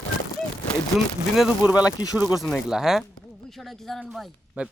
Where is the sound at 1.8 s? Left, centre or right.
Left.